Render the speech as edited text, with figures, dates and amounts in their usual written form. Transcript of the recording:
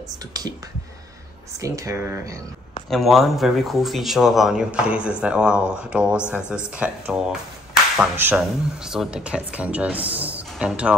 To keep skincare. And one very cool feature of our new place is that all our doors has this cat door function, so the cats can just enter.